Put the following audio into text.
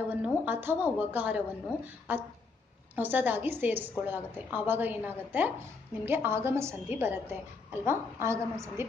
ಅಥವಾ ವಕಾರವನ್ನು ಹೊಸದಾಗಿ ಸೇರಿಸ್ಕೊಳ್ಳಲಾಗುತ್ತೆ. ಆವಾಗ ಏನಾಗುತ್ತೆ? ನಿಮಗೆ ಆಗಮ ಸಂಧಿ ಬರುತ್ತೆ ಅಲ್ವಾ? ಆಗಮ ಸಂಧಿ.